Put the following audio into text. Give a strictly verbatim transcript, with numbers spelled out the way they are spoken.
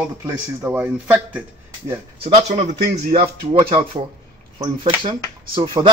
The places that were infected. Yeah, so that's one of the things you have to watch out for, for infection. So for that.